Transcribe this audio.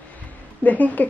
Dejen que